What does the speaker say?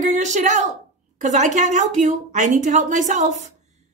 Your shit out, because I can't help you. I need to help myself.